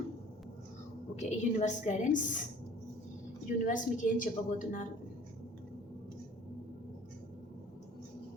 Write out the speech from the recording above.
Okay, universe guidance. Universe మీకు ఏం చెప్పబోతున్నారు?